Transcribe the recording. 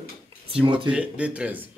Timothée 2:13.